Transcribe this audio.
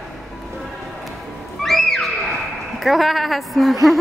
Классно.